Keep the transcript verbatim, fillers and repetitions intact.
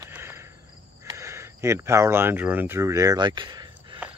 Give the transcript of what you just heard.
You had power lines running through there like.